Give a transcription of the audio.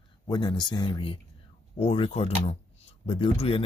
Woanya ne sɛn awie. Wo record no, baabi a woduruiɛ no.